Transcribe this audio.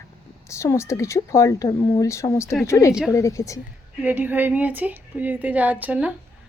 সমস্ত কিছু ফল মূল সমস্ত কিছু রেডি করে রেখেছি। রেডি হয়ে নিয়েছি পুজো দিতে যাওয়ার জন্য।